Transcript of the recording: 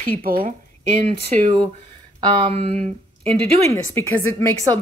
People into doing this because it makes